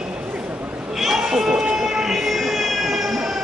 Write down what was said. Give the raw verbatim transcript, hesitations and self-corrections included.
そうそう。